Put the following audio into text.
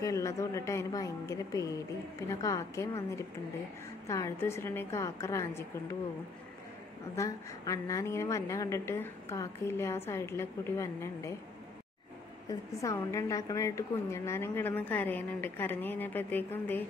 ഉള്ളത് കൊണ്ടിട്ട് അതിന് ഭയങ്കര പേടി. പിന്നെ കാക്കയും വന്നിരിപ്പുണ്ട്. താഴത്ത് വെച്ചിട്ടുണ്ടെങ്കിൽ കാക്ക റാഞ്ചിക്കൊണ്ട് പോകും. അതാ അണ്ണാനിങ്ങനെ വന്ന കണ്ടിട്ട് കാക്കയില്ല ആ സൈഡിലെ കൂടി വന്നുണ്ടേ. ഇതിപ്പോൾ സൗണ്ട് ഉണ്ടാക്കണായിട്ട് കുഞ്ഞണ്ണാനും കിടന്ന് കരയണുണ്ട്. കരഞ്ഞു കഴിഞ്ഞപ്പോഴത്തേക്കും ദേ.